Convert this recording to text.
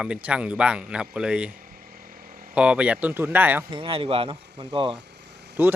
เป็นช่างอยู่บ้างนะครับ ก็เลย พอประหยัดต้นทุนได้เอาง่ายๆดีกว่าเนาะมันก็ ถู